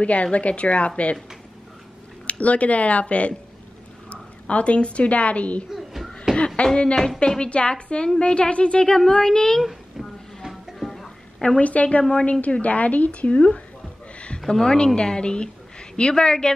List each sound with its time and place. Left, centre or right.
0.0 s speech: left
2.2 s speech: left
5.8 s a sound: centre
6.3 s a sound: left
7.2 s speech: left
7.4 s a woman's voice: left
8.8 s speech: left
9.7 s music: centre
10.8 s music: centre
11.6 s speech: left
12.0 s speech: left
12.3 s speech: left
14.5 s a woman's voice: left